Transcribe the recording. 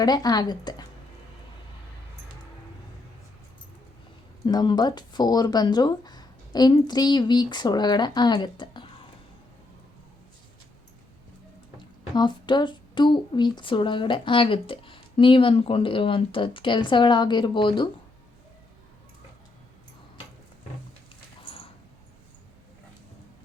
ಆಗುತ್ತೆ. ನಂಬರ್ 4 ಬಂದರು ಇನ್ 3 ವೀಕ್ಸ್ ಒಳಗಡೆ ಆಗುತ್ತೆ. ಆಫ್ಟರ್ 2 ವೀಕ್ಸ್ ಒಳಗಡೆ ಆಗುತ್ತೆ. ನೀವು ಅಂದ್ಕೊಂಡಿರುವಂಥದ್ದು ಕೆಲಸಗಳಾಗಿರ್ಬೋದು.